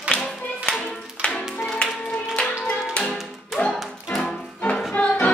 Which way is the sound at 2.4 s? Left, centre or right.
Centre.